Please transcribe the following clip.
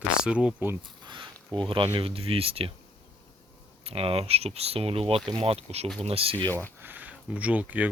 Сиропу по грамів 200, щоб стимулювати матку, щоб вона сіяла. Бджолки, як